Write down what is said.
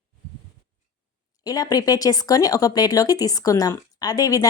ఇలా ప్రిపేర్ చేసుకొని ఒక ప్లేట్లోకి తీసుకుందాం. అదేవిధంగా.